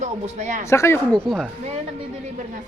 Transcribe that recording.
Ubos na yan. Saan kayo kumukuha? Meron nagde-deliver nga.